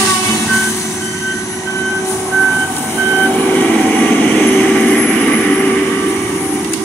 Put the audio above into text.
(no speech)